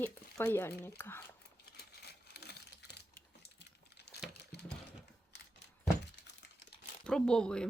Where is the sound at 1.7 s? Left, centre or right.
Left.